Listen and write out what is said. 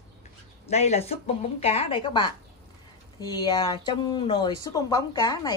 Đây là súp bong bóng cá đây các bạn. Thì trong nồi súp bong bóng cá này.